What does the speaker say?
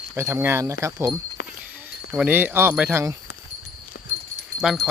ไปทำงานนะครับผม วันนี้อ้อมไปทาง บ้านค